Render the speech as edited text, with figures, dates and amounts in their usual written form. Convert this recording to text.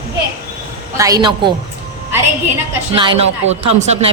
घे. ताई, नको. अरे घे ना, कशा? नाही, नको, थम्सअप नाही.